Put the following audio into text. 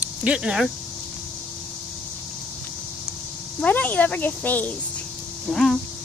Getting there. Why don't you ever get phased?